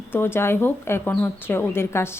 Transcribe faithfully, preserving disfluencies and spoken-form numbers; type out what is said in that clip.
তো যাই হোক, এখন হচ্ছে ওদের কাজ।